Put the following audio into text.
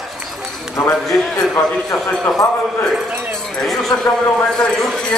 Numer 226 to Paweł Żyk. Już osiągnął metę, już.